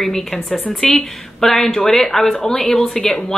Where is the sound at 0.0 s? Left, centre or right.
Centre.